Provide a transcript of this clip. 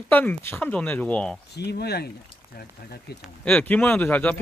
식단이 참 좋네 저거. 기 모양이 잘 잡혔잖아. 예, 기 모양도 잘 잡혀.